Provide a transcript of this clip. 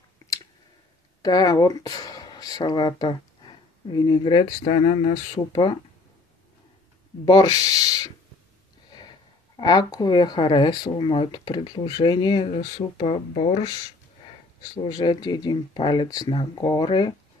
Та от салата винегрет стана на супа борш. Ако ви е харесало моето предложение за супа борш, сложете един палец нагоре.